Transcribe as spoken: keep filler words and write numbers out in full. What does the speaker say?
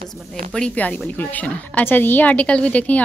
बन रहे हैं, बड़ी प्यारी वाली कलेक्शन है। अच्छा, ये आर्टिकल भी देखें।